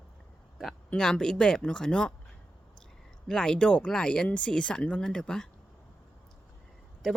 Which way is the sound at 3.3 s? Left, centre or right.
Centre.